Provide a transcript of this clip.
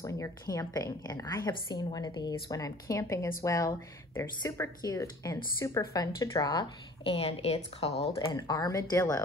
When you're camping, and I have seen one of these when I'm camping as well. They're super cute and super fun to draw, and it's called an armadillo.